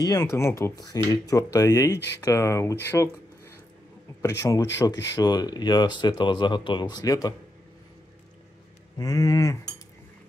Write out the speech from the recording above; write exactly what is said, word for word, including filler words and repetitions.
Ну, тут и тертое яичко, лучок. Причем лучок еще я с этого заготовил с лета. М-м-м.